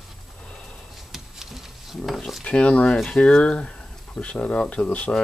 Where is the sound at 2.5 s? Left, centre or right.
Left.